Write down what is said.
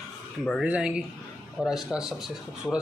Embroideries आएंगी। और इसका सबसे खूबसूरत।